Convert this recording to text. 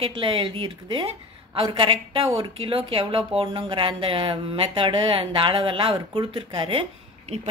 பாக்கெட்டில் எழுதி இருக்குது. அவர் கரெக்டாக ஒரு கிலோக்கு எவ்வளோ போடணுங்கிற அந்த மெத்தடு, அந்த அளவெல்லாம் அவர் கொடுத்துருக்காரு. இப்போ.